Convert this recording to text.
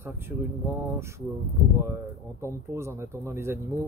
Sur une branche ou en temps de pause en attendant les animaux.